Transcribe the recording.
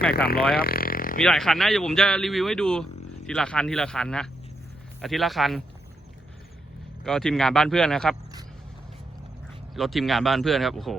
Max 300ครับ มีหลายคันนะเดี๋ยวผมจะรีวิวให้ดูทีละคันทีละคันนะ อาทิตย์ละคัน ก็ทีมงานบ้านเพื่อนนะครับ รถทีมงานบ้านเพื่อนครับโอ้โห